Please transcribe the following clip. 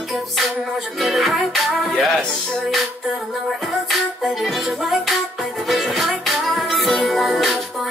Give some more, just give it right back. Yes. Show you that I know where it's at, baby. Would you like that? Baby, would you like that? See one.